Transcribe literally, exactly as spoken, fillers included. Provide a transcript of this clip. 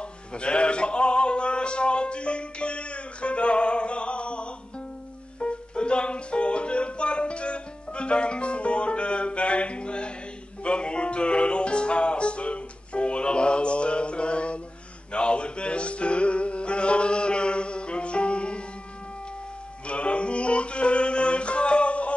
We hebben alles al tien keer gedaan. Bedankt voor de warmte, bedankt voor de wijn. We moeten ons haasten voor de laatste trein. Nou het beste, een hartelijke zoen. We moeten het gauw.